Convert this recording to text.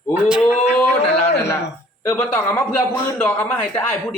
โอ้ นั่นล่ะ นั่นล่ะ เออ บ่ต้องเอามาเผื่อผู้อื่นดอก เอามาให้แต่อ้ายผู้เดียว